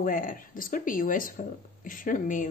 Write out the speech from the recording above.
This could be you as well if you're a male.